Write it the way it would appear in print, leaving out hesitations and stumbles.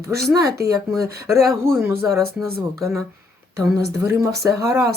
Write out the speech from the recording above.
Ви ж знаєте, як ми реагуємо зараз на звук. Вона, та у нас з дверима все гаразд.